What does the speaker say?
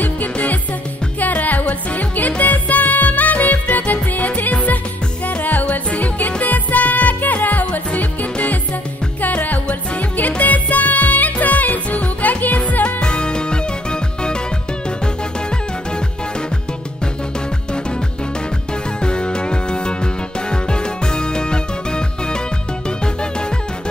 Qixxeessa karaa wal siif qixxeessa maaliif dagatee teessa karaa wal siif qixxeessa karaa wal siif qixxeessa karaa wal siif qixxeessa intaa suuqa keessa.